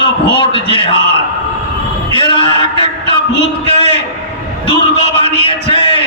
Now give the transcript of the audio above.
Vote জেহাদ। এরা এক একটা বুথকে দুর্গ বানিয়েছে।